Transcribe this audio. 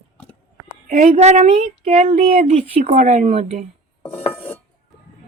এইবার আমি তেল দিয়ে দিচ্ছি কড়াইয়ের মধ্যে।